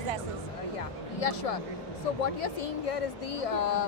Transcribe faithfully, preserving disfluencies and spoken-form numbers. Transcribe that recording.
Possesses. Uh, yeah, yeah, sure. So what you're seeing here is the uh,